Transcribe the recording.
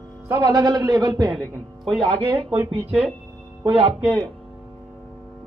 सब अलग अलग लेवल पे हैं, लेकिन कोई आगे है, कोई पीछे, कोई आपके।